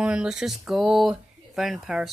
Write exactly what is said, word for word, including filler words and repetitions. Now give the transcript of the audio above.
Let's just go find power.